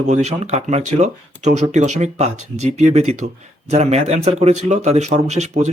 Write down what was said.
Position, cut mark ছিল 64.5 GPA ব্যতীত। যারা ম্যাথ অ্যান্সার করেছিল তাদের সর্বশেষ পজিশন।